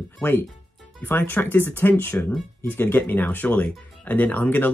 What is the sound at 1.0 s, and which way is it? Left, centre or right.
Speech, left.